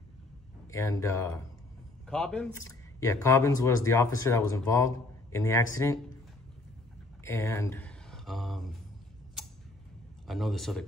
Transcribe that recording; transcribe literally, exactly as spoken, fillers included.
And uh, Cobbins? Yeah, Cobbins was the officer that was involved in the accident. And um, I know this other